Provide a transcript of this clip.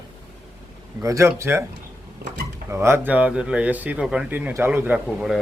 ગજબ છે. વાત જવા દો, એટલે એસી તો કન્ટિન્યુ ચાલુ જ રાખવું પડે.